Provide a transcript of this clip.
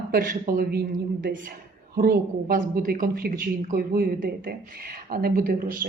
В першій половині десь року у вас буде конфлікт з жінкою, ви йдете, а не буде грошей.